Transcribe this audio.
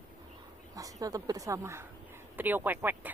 Masih tetap bersama trio kwek-kwek.